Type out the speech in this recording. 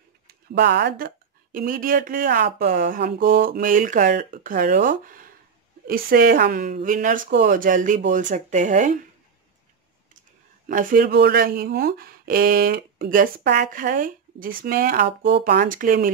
बाद इमीडिएटली आप हमको मेल करो, इससे हम विनर्स को जल्दी बोल सकते हैं। मैं फिर बोल रही हूँ, ये गेस पैक है जिसमें आपको 5 क्ले।